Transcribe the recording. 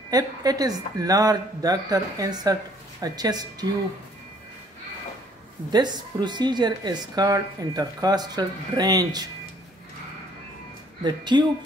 If it is large, doctor insert a chest tube. This procedure is called intercostal drainage. The tube